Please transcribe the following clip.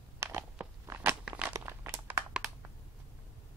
(no speech)